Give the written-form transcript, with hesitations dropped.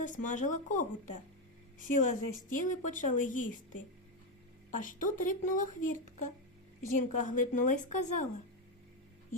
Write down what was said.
Смажила когута, сіла за стіл і почали їсти. Аж тут рипнула хвіртка. Жінка глипнула й сказала.